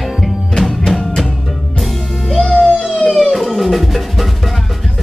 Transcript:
Woo!